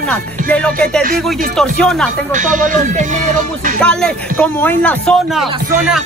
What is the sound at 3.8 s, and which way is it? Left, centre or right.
Music, centre.